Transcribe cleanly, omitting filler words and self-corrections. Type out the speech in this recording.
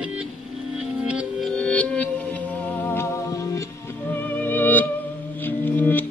(no speech)